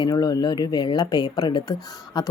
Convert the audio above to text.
അതിനുള്ള ഒരു വെള്ള പേപ്പർ എടുത്ത് അത്.